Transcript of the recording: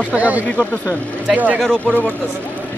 10 টাকা বিক্রি করতেছেন? 4 টাকার উপরে পড়তেছে।